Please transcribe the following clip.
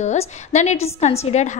Then it is considered.